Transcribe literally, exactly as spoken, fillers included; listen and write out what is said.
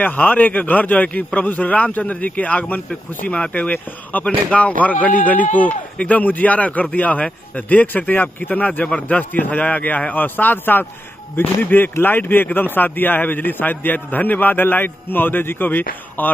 हर एक घर जो है कि प्रभु श्री रामचंद्र जी के आगमन पे खुशी मनाते हुए अपने गांव घर गली गली को एकदम उजियारा कर दिया है। तो देख सकते हैं आप कितना जबरदस्त ये सजाया गया है और साथ साथ बिजली भी एक लाइट भी एकदम साथ दिया है, बिजली साथ दिया है। तो धन्यवाद है लाइट महोदय जी को भी। और।